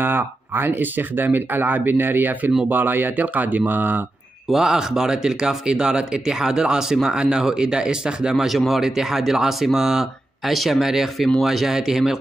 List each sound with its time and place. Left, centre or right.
0.0 s speech: right
4.6 s speech: centre